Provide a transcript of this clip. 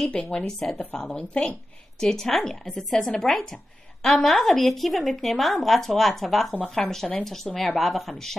When he said the following thing. Tanya, as it says in a Braita. Amar Rabbi Akiva mipnei ma amra Torah tavach u'machar mishalem tashlumei arba'a v'chamisha.